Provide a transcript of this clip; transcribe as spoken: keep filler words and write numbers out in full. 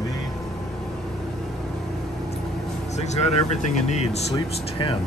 This thing's got everything you need. Sleeps ten.